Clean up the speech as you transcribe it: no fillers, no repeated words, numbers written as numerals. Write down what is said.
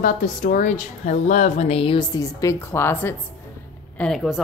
About the storage, I love when they use these big closets and it goes